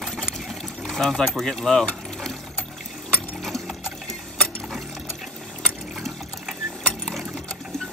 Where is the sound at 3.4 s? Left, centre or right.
Centre.